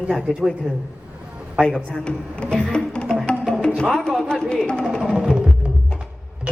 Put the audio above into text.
อยากจะช่วยเธอ ไปกับฉัน ช้าก่อนท่านพี่